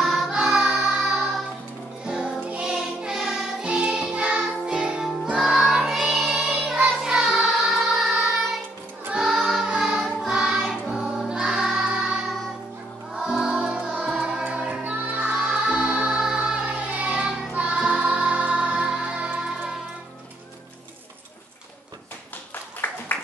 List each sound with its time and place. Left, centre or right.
0.3 s music: centre
9.1 s child singing: centre
9.9 s choir: centre
13.1 s music: centre
15.3 s music: centre
16.6 s child singing: right
17.7 s music: centre
22.5 s music: left